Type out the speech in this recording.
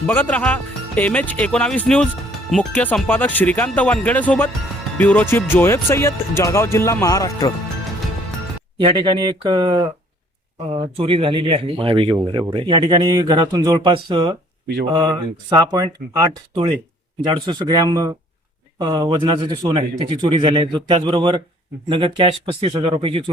बघत रहा MH 19 news. मुख्य संपादक श्रीकांत वानखेडेसोबत ब्युरो चीफ जोहेब सय्यद, जळगाव जिल्हा, महाराष्ट्र. या ठिकाणी एक चोरी झालेली आहे. मायाबी घेऊन रे पुढे. या ठिकाणी घरातून जवळपास 6.8 तोळे म्हणजे 68 ग्रॅम वजनाचं जे सोनं आहे त्याची चोरी झाली आहे. त्याचबरोबर नगद कॅश 35,000 रुपयाची चोरी.